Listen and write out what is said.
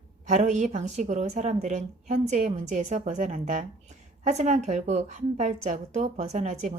바로 이 방식으로 사람들은 현재의 문제에서 벗어난다. 하지만 결국 한 발자국도 벗어나지.